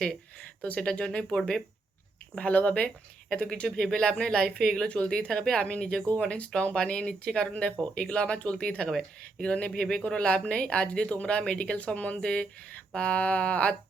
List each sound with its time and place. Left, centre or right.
0.3 s speech: left